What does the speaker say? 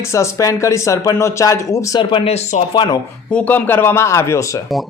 Suspend કરી સરપંચનો charge ઉપસરપંચને સોંપવાનો હુકમ કરવામાં આવ્યો છે.